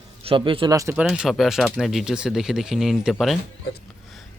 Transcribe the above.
শপে চলে আসতে পারেন, শপে আসে আপনি ডিটেলসে দেখে দেখে নিয়ে নিতে পারেন।